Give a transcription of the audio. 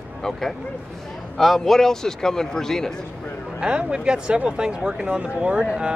Okay. What else is coming for Zenith? We've got several things working on the board.